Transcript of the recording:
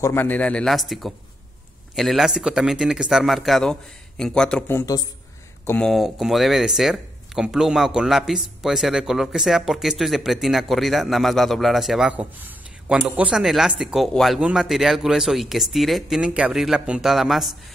Manera el elástico. El elástico también tiene que estar marcado en 4 puntos como debe de ser, con pluma o con lápiz, puede ser del color que sea, porque esto es de pretina corrida, nada más va a doblar hacia abajo. Cuando cosan elástico o algún material grueso y que estire, tienen que abrir la puntada más.